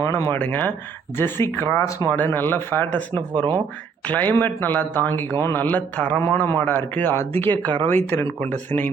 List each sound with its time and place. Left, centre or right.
0.3 s speech: left
3.3 s speech: right
4.1 s speech: left
7.6 s speech: right
7.9 s speech: left